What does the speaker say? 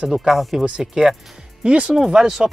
Do carro que você quer. Isso não vale só